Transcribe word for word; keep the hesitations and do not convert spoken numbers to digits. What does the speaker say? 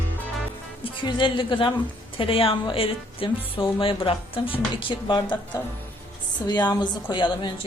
iki yüz elli gram tereyağımı erittim, soğumaya bıraktım. Şimdi iki bardak da sıvı yağımızı koyalım önce.